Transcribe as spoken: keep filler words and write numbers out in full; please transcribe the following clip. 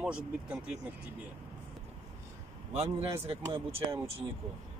Может быть, конкретно к тебе. Вам не нравится, как мы обучаем учеников.